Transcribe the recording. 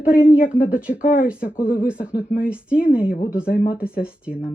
Тепер я ніяк не дочекаюся, коли висохнуть мої стіни, і буду займатися стінами.